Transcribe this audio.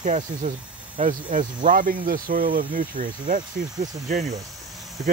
Castings as robbing the soil of nutrients. And that seems disingenuous.